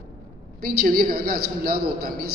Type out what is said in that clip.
Pinche vieja, hagas un lado también.